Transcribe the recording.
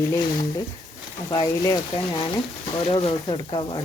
അയിലയുണ്ട്. അപ്പോൾ അയിലയൊക്കെ ഞാൻ ഓരോ ദിവസം എടുക്കാൻ.